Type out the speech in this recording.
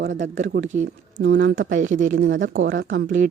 కూర దగ్గర ఉడికి నూనె అంతా పైకి తేలింది కదా, కూర కంప్లీట్.